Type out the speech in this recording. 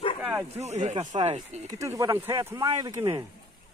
Kajuh hi ka size. Kitu kiba dang theh thymmai de kine.